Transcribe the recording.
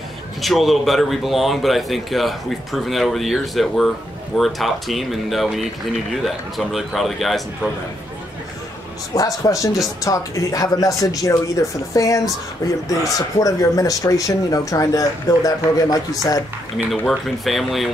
Control a little better, we belong, but I think we've proven that over the years that we're a top team, and we need to continue to do that. And so I'm really proud of the guys in the program. Last question, just talk, have a message, you know, either for the fans or the support of your administration, you know, trying to build that program, like you said. I mean, the Workman family and